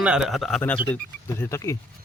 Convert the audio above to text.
नाही, अरे हाताने असं ते हे टाकी.